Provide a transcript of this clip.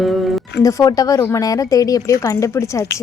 இந்த ஃபோட்டோவை ரொம்ப நேரம் தேடி எப்படியோ கண்டுபிடிச்சாச்சு.